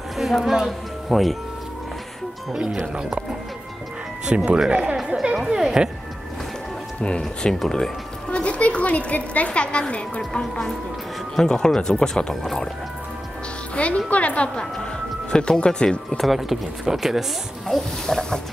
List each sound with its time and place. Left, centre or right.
0.2 s speech: centre
2.5 s speech: centre
4.6 s speech: centre
7.0 s a woman's voice: centre
7.5 s speech: centre
8.3 s a woman's voice: left
13.7 s a woman's voice: left
16.2 s speech: centre
17.7 s speech: centre